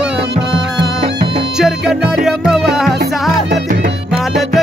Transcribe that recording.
چرګه نارې مه وهه سهار نه دی ماله.